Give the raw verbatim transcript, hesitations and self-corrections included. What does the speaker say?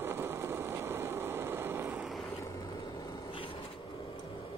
(no speech)